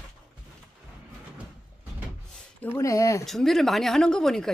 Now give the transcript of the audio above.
요번에 준비를 많이 하는 거 보니까.